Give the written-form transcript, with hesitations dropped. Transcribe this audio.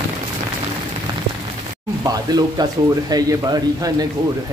बादलों का शोर है ये बड़ी घन घोर है।